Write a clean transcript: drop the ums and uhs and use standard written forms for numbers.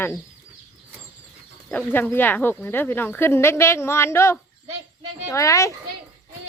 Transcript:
เจ้าพี่ช่างพี่ยาหกนะเด้อพี่น้องขึ้นเด้งๆมอนดู เด้งเด้งเด้ง โอ้ย เด้ง.